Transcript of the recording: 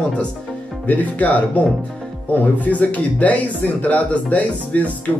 Contas. Verificaram? Bom, eu fiz aqui 10 entradas, 10 vezes que eu